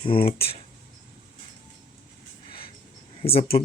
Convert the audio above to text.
От.